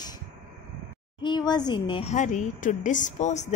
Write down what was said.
He was in a hurry to dispose the